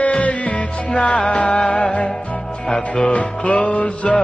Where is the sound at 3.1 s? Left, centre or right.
Left.